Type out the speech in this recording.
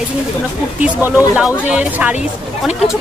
কিন্তু তোমরা কুর্তিস বলো, ব্লাউজের, শাড়ি, অনেক কিছু।